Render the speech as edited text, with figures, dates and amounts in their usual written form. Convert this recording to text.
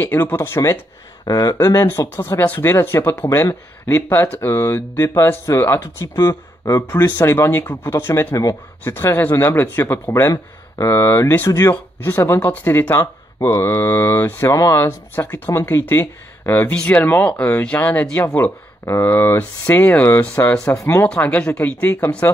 Et le potentiomètre. Eux-mêmes sont très très bien soudés, là-dessus il n'y a pas de problème. Les pattes dépassent un tout petit peu plus sur les borniers que le potentiomètre, mais bon, c'est très raisonnable, là-dessus il n'y a pas de problème. Les soudures, juste la bonne quantité d'étain. Ouais, c'est vraiment un circuit de très bonne qualité. Visuellement, j'ai rien à dire, voilà. Ça montre un gage de qualité comme ça.